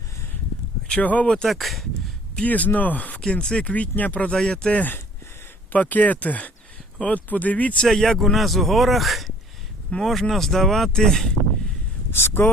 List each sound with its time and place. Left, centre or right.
0.9 s speech: left
1.5 s a man's voice: centre
2.3 s speech: left
3.2 s speech: centre
4.4 s speech: centre
4.8 s speech: left
7.9 s a man's voice: centre
12.1 s speech: left